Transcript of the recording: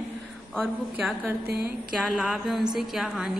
और वो क्या करते हैं, क्या लाभ है उनसे, क्या हानि।